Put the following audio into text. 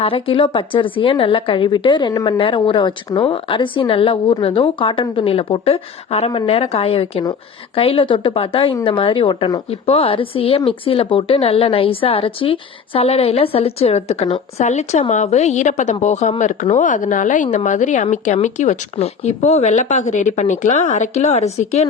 அரை கிலோ பச்சரிசியை நல்லா கழுவிட்டு 2 மணி நேரம் ஊற வச்சுக்கணும். அரிசி நல்லா ஊறினதும் காட்டன் துணியில போட்டு அரை மணி நேரம் காய வைக்கணும். கையில தொட்டு பார்த்தா இந்த மாதிரி ஒட்டணும். இப்போ அரிசியை மிக்சியில போட்டு நல்லா நைஸா அரைச்சி சலடையில சலிச்சு எடுத்துக்கணும். சலிச்ச மாவு ஈரப்பதம் போகாம இருக்கணும். அதனால இந்த மாதிரி அமுக்கி அமுக்கி வச்சுக்கணும். இப்போ வெள்ளைப்பாகு ரெடி பண்ணிக்கலாம். அரை கிலோ அரிசிக்கு